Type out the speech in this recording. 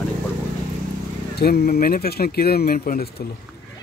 आनी पडपा. तुवें मॅनिफेस्टोन कितें मेन पॉयंट आसतलो?